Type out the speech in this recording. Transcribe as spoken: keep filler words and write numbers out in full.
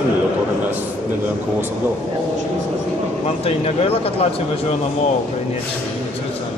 Dėl to, kad mes nedavėm kovos atgal. Man tai negaila, kad latviai važiuoja namo, o ukrainiečiai.